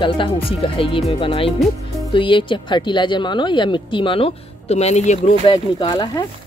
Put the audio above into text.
निकलता है उसी का है ये मैं बनाई हूँ। तो ये चाहे फर्टिलाइजर मानो या मिट्टी मानो, तो मैंने ये ग्रो बैग निकाला है।